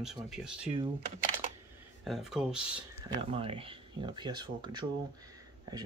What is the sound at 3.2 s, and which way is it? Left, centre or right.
Speech, centre.